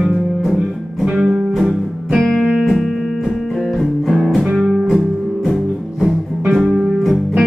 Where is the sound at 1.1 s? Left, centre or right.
Centre.